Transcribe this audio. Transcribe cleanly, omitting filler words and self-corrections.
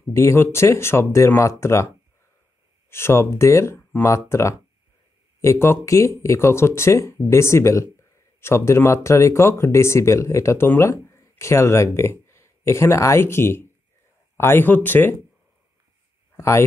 D হচ্ছে শব্দের মাত্রা, শব্দের মাত্রা। একক কি? একক হচ্ছে ডেসিবেল। শব্দের মাত্রার একক ডেসিবেল, এটা তোমরা খেয়াল রাখবে। এখানে আই কি? আই